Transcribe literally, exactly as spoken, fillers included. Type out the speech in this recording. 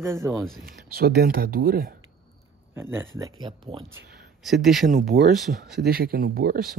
Das onze. Sua dentadura? Nessa daqui é a ponte. Você deixa no bolso? Você deixa aqui no bolso?